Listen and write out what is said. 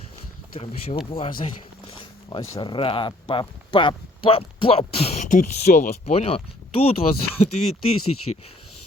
Треба ще облазити. Ось ра па па па па. Тут все у вас, понял? Тут у вас 2000.